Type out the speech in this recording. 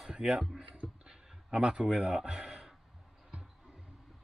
Yeah, I'm happy with that.